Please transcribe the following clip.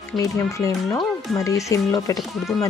Medium ఫ్లేమ్లో, మరి సిమ్లో పెట్టకూడదు. మరి.